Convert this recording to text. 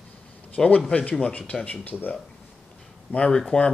So I wouldn't pay too much attention to that. My requirement.